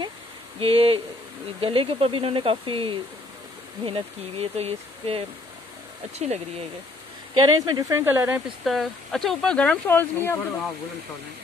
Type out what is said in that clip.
ये गले के ऊपर भी इन्होंने काफ़ी मेहनत की हुई है, तो ये इस पर अच्छी लग रही है। ये कह रहे हैं इसमें डिफरेंट कलर हैं, पिस्ता। अच्छा, ऊपर गर्म शॉल्स भी हैं आपके पास? हाँ, वुलन शॉल है।